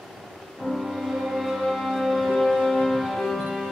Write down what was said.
(no speech)